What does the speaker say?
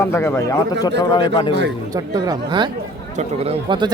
থাকে ভাই, আমার তো চট্টগ্রামে পার্টি। চট্টগ্রাম, হ্যাঁ। চট্টগ্রাম। কত?